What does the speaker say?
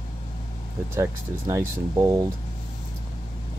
The text is nice and bold.